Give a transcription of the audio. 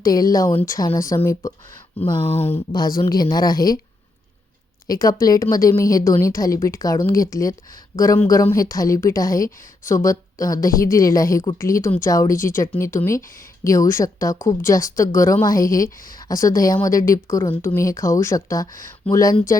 तेल लावून छान असं मी भाजून घेणार आहे. एका प्लेटमध्ये मी हे दोन्ही थालीपीठ काढून घेतलेत. गरम गरम हे थालीपीठ आहे, सोबत दही दिलेलं आहे. कुठलीही तुमच्या आवडीची चटणी तुम्ही घेऊ शकता. खूप जास्त गरम आहे हे, असं दह्यामध्ये डीप करून तुम्ही हे खाऊ शकता. मुलांच्या.